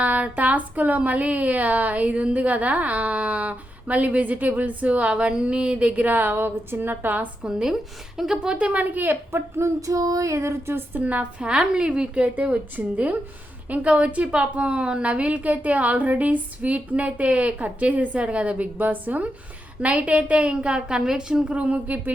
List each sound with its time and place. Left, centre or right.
0.0 s speech: right
6.1 s a woman's voice: right
7.4 s speech: centre
8.4 s speech: right
9.3 s a sound: right
11.0 s speech: right
11.5 s speech: centre
12.4 s speech: right; by 21.3 s centre
21.5 s speech: right